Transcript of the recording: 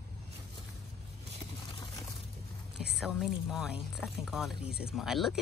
There's so many mines. I think all of these is mine. Look at